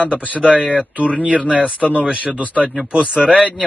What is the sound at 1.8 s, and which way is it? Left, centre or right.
Speech, centre.